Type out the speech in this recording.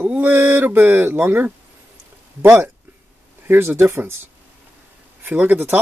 A little bit longer, but here's the difference. If you look at the top.